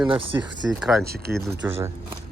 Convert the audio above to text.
На всіх ці екранчики йдуть уже.